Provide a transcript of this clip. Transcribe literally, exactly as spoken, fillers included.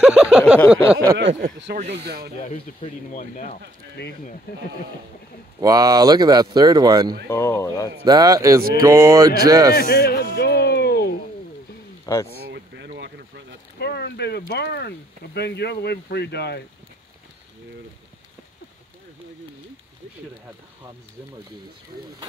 The sword goes down. Yeah, who's the pretty one now? Me. Yeah. Wow, look at that third one. Oh, that's... That is gorgeous. Hey, let's go. That's... Oh, with Ben walking in front, that's burn, baby, burn. Now, Ben, get out of the way before you die. Beautiful. You should have had Hans Zimmer do the score.